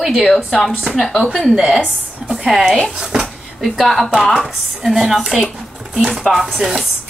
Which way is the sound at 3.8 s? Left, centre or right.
Centre.